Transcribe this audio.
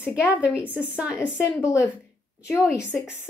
Together, it's a symbol of joy, success.